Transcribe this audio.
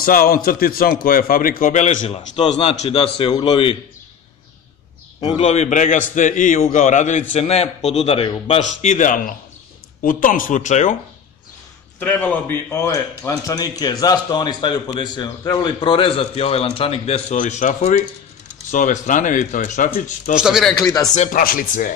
Sa ovom crticom koju je fabrika obeležila, što znači da se uglovi bregaste i ugao radilice ne podudaraju, baš idealno. U tom slučaju trebalo bi ove lančanike, zašto oni stavljaju podesivno? Trebalo bi prorezati ovaj lančanik gde su ovi šrafovi, s ove strane, vidite ovaj šrafić. To što bi rekli da se prošlice.